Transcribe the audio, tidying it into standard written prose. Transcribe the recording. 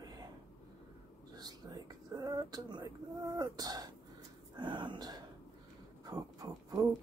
Just like that and like that. And poke, poke, poke.